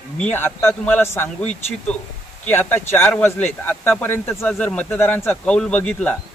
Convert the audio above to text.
मी आता तुम्हाला सांगू इच्छितो की आता 4 वाजलेत. आतापर्यंतचा जर मतदारांचा कौल बघितला.